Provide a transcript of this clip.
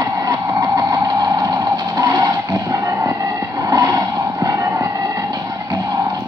(no speech)